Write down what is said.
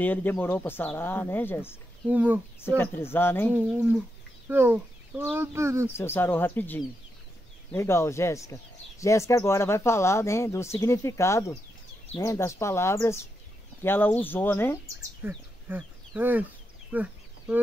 Ele demorou para sarar, né, Jéssica? Cicatrizar, né? Seu sarou rapidinho. Legal, Jéssica. Jéssica agora vai falar, né, do significado, né, das palavras que ela usou, né?